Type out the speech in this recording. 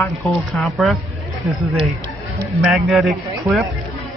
Hot and cold compress. This is a magnetic clip.